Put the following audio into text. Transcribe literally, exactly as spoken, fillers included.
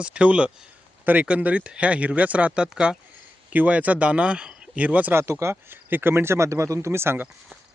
ठेवलं तर एकंदरीत ह्या हिरव्याच राहतात का किंवा याचा दाणा हिरवाच राहतो का, हे कमेंटच्या माध्यमातून तुम्ही सांगा.